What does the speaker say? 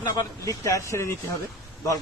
আবার leak tyre সেরে নিতে হবে।